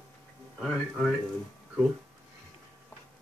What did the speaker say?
All right, all right. Cool.